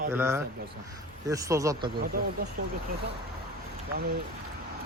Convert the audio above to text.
Elə. Göstərə bilərsən. Deyir, stol zad da qoyublar. Orada oradan stol götürəsən, yəni.